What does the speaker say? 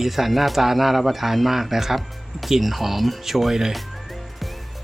สีสันหน้าตาน่ารับประทานมากนะครับกลิ่นหอมโชยเลย